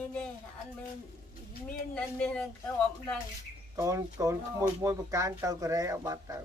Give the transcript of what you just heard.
នេះអត់មានមាននៅនេះនឹងខ្ញុំអត់ដឹង កូនក្មួយមួយប្រកាន់ទៅកូរ៉េអត់បាត់ទៅ។